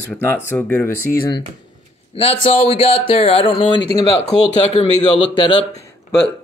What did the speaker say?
With not so good of a season. And that's all we got there. I don't know anything about Cole Tucker. Maybe I'll look that up. But